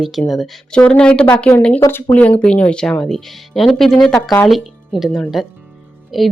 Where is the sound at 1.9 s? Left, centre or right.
Left.